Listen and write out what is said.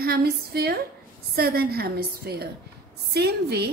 Hemisphere, southern hemisphere. Same way.